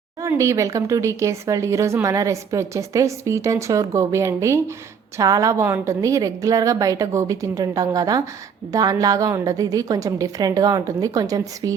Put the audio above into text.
అండి, welcome to DKS world. ఈరోజు మన రెసిపీ వచ్చేస్తే sweet and sour gobi అండి. చాలా బాగుంటుంది. రెగ్యులర్గా బయట గోబీ తింటుంటాం కదా, దానిలాగా ఉండదు. ఇది కొంచెం డిఫరెంట్గా ఉంటుంది, కొంచెం స్వీట్.